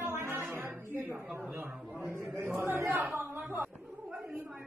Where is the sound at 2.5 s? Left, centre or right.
Right.